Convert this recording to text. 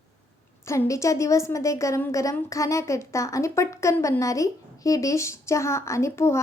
थंडीच्या दिवसमध्ये गरम गरम खाण्याकरिता आणि पटकन बनणारी ही डिश चहा आणि पोहा.